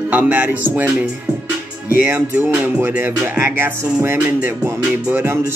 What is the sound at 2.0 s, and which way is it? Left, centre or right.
Music, right.